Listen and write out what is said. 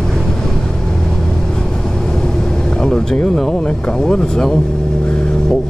Calorzinho não, né? Calorzão. Ou